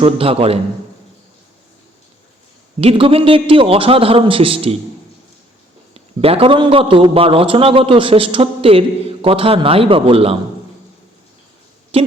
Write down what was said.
শ্রদ্ধা করেন। গীতগোবিন্দ একটি অসাধারণ সৃষ্টি। ব্যাকরণগত বা রচনাগত শ্রেষ্ঠত্বের কথা নাই বা বললাম।